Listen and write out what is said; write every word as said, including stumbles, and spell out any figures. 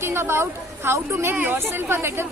About how to make yourself a better.